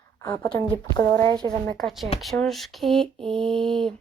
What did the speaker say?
A potem gdy pokolorujecie, zamykacie książki i.